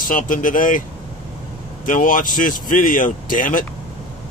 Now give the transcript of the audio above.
Something today? Then watch this video, damn it.